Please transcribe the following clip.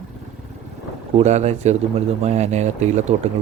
കൂടാതെ ചെറുതും വലുതുമായ അനേക തേയിലത്തോട്ടങ്ങളും.